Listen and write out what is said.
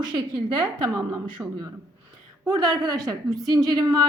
Bu şekilde tamamlamış oluyorum. Burada arkadaşlar 3 zincirim var.